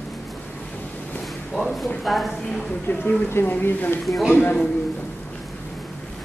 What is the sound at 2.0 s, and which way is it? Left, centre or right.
Speech, centre.